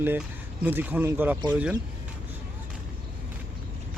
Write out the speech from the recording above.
নদী খনন করা প্রয়োজন।